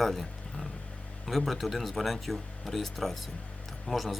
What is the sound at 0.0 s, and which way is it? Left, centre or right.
Speech, centre.